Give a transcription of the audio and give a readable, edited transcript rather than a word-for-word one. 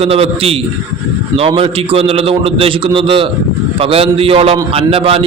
വ്യക്തി നോമ്പനുഷ്ഠിക്കുക എന്നുള്ളത് കൊണ്ട് ഉദ്ദേശിക്കുന്നത് പകലന്തിയോളം.